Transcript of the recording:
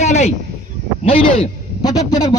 मैले पटक पटक।